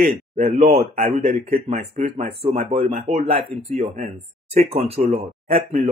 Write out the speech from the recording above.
The Lord, I rededicate my spirit, my soul, my body, my whole life into your hands. Take control, Lord. Help me, Lord.